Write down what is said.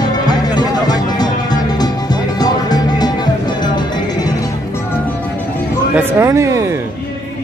That's Ernie.